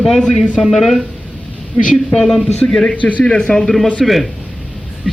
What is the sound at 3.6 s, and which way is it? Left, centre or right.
Speech, centre.